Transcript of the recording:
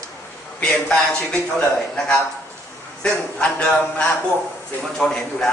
เปลี่ยนแปลงชีวิตเขาเลยนะครับ ซึ่งอันเดิมนะพวกสื่อมวลชนเห็นอยู่แล้ว